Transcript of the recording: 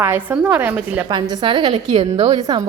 പായസം എന്ന് പറയാൻ പറ്റില്ല, പഞ്ചസാര കലക്കി എന്തോ ഒരു സംഭവം.